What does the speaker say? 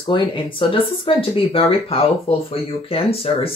Going in. So this is going to be very powerful for you Cancers.